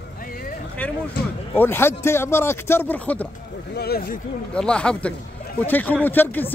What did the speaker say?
الخير موجود. والحد تيعمر أكثر بالخضره. الله يحفظك. وتيكونوا تركز.